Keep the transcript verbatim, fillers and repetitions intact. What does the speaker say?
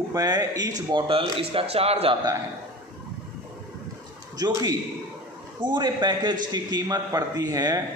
रुपये each bottle इसका charge आता है, जो कि पूरे पैकेज की कीमत पड़ती है।